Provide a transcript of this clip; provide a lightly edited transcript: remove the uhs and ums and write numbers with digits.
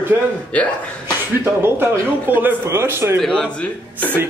Yeah! Je suis en Ontario pour le prochain T'es mois. Rendu? C'est